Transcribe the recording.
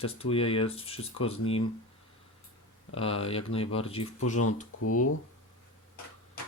Testuję, jest wszystko z nim jak najbardziej w porządku.